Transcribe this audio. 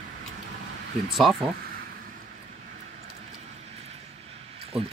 Den Zafer. Und